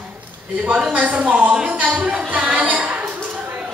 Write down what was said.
โดยเฉพาะเรื่องมันสมองเรื่องการพูดการจาเนี่ย